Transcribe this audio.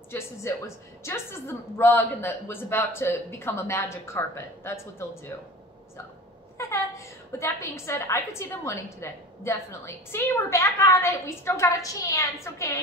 Just as the rug and that was about to become a magic carpet. That's what they'll do. So, with that being said, I could see them winning today. Definitely. See, we're back on it. We still got a chance, okay?